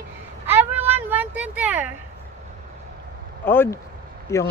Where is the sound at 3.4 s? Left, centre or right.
Centre.